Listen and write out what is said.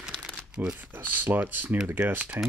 with slots near the gas tank.